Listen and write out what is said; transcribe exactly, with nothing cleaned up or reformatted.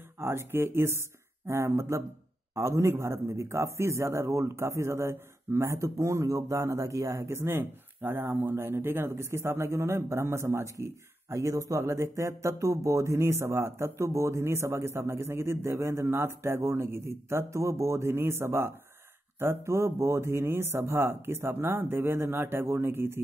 आज के इस आ, मतलब आधुनिक भारत में भी काफी ज्यादा रोल, काफी ज्यादा महत्वपूर्ण योगदान अदा किया है। किसने? राजा राम मोहन राय ने, ठीक है ना। तो किसकी स्थापना की उन्होंने? ब्रह्म समाज की। आइए दोस्तों अगला देखते हैं तत्वबोधिनी सभा। तत्वबोधिनी सभा की स्थापना किसने की थी? देवेंद्र नाथ टैगोर ने की थी। तत्वबोधिनी सभा, तत्वबोधिनी सभा की स्थापना देवेंद्र नाथ टैगोर ने की थी।